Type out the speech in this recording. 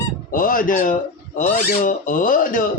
Odo, Odo, Odo.